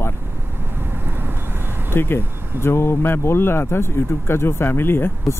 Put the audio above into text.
ठीक है, जो मैं बोल रहा था यूट्यूब का जो फैमिली है।